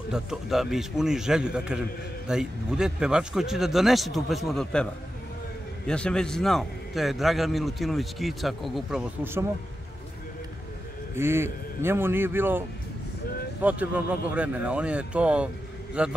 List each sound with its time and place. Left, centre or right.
0.1 s a man's voice: centre
5.9 s a man's voice: centre
11.1 s a man's voice: centre